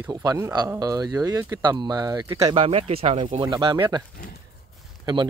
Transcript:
Thụ phấn ở dưới cái tầm mà cái cây 3 m, cây sào này của mình là 3 m này. Thì mình.